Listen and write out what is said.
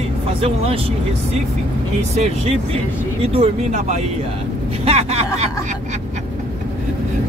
Fazer um lanche em Recife, em Sergipe e dormir na Bahia.